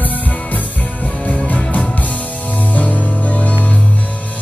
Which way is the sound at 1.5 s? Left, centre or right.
Left.